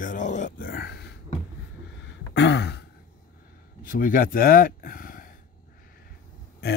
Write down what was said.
Got all up there. So we got that.